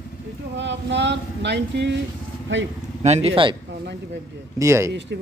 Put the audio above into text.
এইটো হয় আপোনাৰ 95। 95? অঁ, 95 দিয়ে। DI।